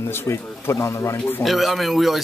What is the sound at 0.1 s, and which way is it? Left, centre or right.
Speech, left.